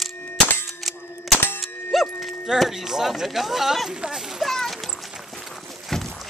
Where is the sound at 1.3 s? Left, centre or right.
Left.